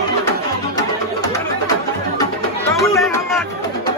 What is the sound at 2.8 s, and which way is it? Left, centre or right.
Music, centre.